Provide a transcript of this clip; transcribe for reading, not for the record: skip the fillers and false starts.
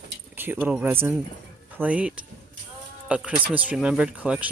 A cute little resin plate. A Christmas Remembered collection.